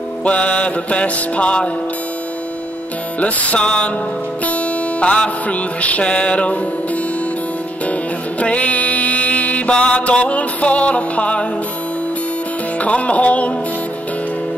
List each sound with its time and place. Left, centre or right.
0.2 s music: left
3.2 s music: left
8.4 s mantra: left
12.8 s music: left